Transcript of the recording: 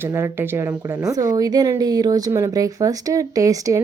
జొన్న రొట్టె చేయడం కూడాను. సో ఇదేనండి ఈ రోజు మన బ్రేక్ఫాస్ట్, టేస్టీ.